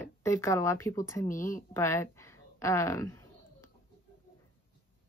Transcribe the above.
They've got a lot of people to meet, but